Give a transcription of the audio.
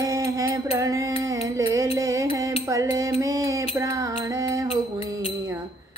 हैं प्रण ले ले हैं पल में प्राण हो गुइया।